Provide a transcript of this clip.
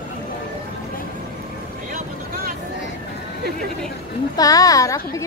Ntar aku bikin.